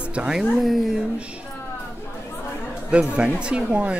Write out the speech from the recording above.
Stylish. The venti one.